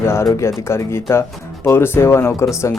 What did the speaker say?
ಆರೋಗ್ಯ ಅಧಿಕಾರಿ ಗೀತಾ, ಪೌರಸೇವಾ ನೌಕರರ ಸಂಘ.